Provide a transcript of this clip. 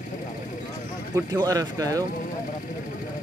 कुठे महाराष्ट्र का है?